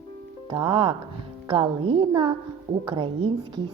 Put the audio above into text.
Так, калина – український.